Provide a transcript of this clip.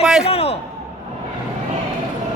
Solano.